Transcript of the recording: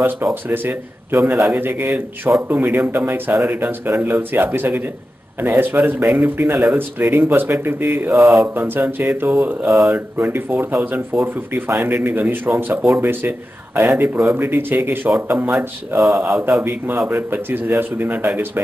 Stokes રહેશે જો અમને લાગે છે કે short to medium ટર્મમાં એક સારા રિટર્ન્સ કરંટ લેવલ્સથી આપી શકે છે. અને as far as bank નિફ્ટીના levels trading પર્સપેક્ટિવથી concern છે, તો 24,450, 500ની ઘણી strong support base છે. અહીંયાથી પ્રોબેબિલિટી છે કે શોર્ટ ટર્મમાં જ આવતા વીકમાં આપણે 25,000 સુધીના ટાર્ગેટ્સ.